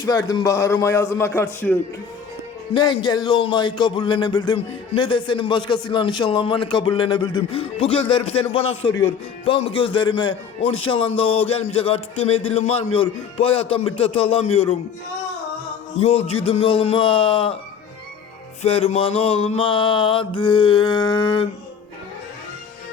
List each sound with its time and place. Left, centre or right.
0.0 s speech: centre
9.4 s mantra: left
16.0 s mantra: left
18.6 s mantra: left